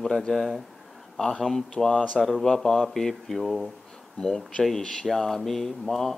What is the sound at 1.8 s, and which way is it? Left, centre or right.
Speech, centre.